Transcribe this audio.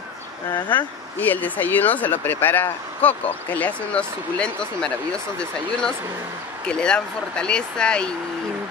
Ajá. Y el desayuno se lo prepara Coco, que le hace unos suculentos y maravillosos desayunos que le dan fortaleza y